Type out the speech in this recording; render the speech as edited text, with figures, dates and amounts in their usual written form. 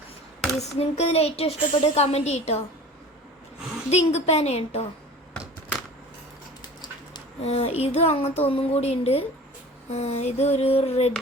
നിങ്ങൾക്ക് ഇതിൽ ഏറ്റവും ഇഷ്ടപ്പെട്ട് കമൻറ്റ് ചെയ്യട്ടോ. ഇത് ഇങ്ക് പേനയാണ് കേട്ടോ. ഇത് അങ്ങനത്തെ ഒന്നും കൂടി ഉണ്ട്. ഇതൊരു റെഡ്.